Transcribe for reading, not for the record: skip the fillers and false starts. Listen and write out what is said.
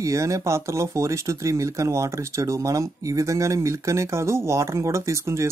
ఏ అనే పాత్రలో 4:3 milk and water ఇచ్చాడు. మనం ఈ విధంగానే మిల్క్ అనే కాదు వాటర్ని కూడా తీసుకుని.